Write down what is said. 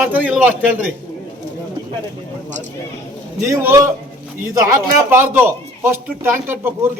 ಮಾಡ್ತಾರೆ ಇಲ್ವಾ ಅಷ್ಟು ಹೇಳ್ರಿ ನೀವು. ಇದು ಹಾಕ್ಲೇಬಾರ್ದು. ಫಸ್ಟ್ ಟ್ಯಾಂಕ್ ಕಟ್ಬೇಕು ಊರಿಗೆ.